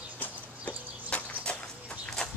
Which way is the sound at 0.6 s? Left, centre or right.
Left.